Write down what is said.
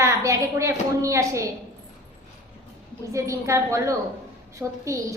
ব্যাগে করে ফোন নিয়ে আসে। ওই যে দিনকাল বললো সত্যি।